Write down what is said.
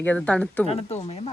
അത് തണുത്തു പോകും.